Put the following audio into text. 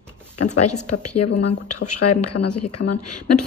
Ganz weiches Papier, wo man gut drauf schreiben kann. Also hier kann man mit